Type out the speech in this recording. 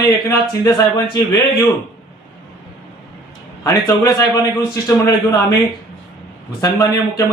एकनाथ शिंदे साहेबांची वेळ घेऊन आणि चौगुले साहेबांना घेऊन, शिष्टमंडळ घेऊन आम्ही सन्माननीय मुख्यमंत्री.